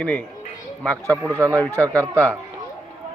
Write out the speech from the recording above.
मागचा पुढचा न विचार करता.